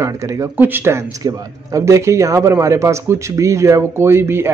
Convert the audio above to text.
करेगा कुछ टाइम्स के बाद। अब देखिए यहाँ पर हमारे पास कुछ भी जो है वो कोई भी।